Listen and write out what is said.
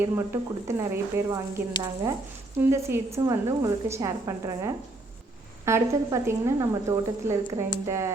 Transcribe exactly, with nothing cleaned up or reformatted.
மட்டும் கொடுத்து நிறைய பேர் வாங்கியிருந்தாங்க. இந்த சீட்ஸும் வந்து உங்களுக்கு ஷேர் பண்ணுறேங்க. அடுத்தது பார்த்திங்கன்னா நம்ம தோட்டத்தில் இருக்கிற இந்த.